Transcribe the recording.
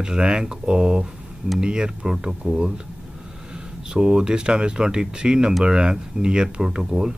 Rank of Near Protocol. So this time is 23 number rank, Near Protocol.